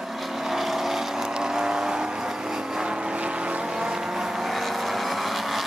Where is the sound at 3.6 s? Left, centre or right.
Centre.